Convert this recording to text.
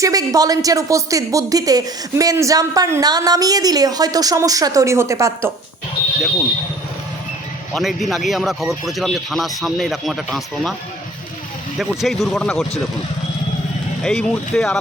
Civic volunteer উপস্থিত বুদ্ধিতে main jumper না নামিয়ে দিলে হয়তো সমস্যা তৈরি হতে পারত। দেখুন, অনেক দিন আগেই আমরা খবর করেছিলাম যে থানার সামনে এরকম একটা ট্রান্সফর্মার, দেখুন সেই দুর্ঘটনা ঘটছে। দেখুন এই মুহূর্তে।